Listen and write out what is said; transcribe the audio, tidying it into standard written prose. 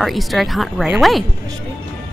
Our Easter egg hunt right away.